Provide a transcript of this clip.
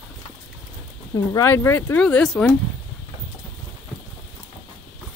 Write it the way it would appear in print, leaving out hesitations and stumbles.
Ride right through this one.